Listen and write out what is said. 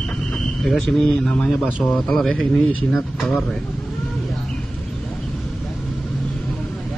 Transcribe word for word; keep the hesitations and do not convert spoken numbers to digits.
Oke guys, ini namanya bakso telur ya. Ini isinya telur ya.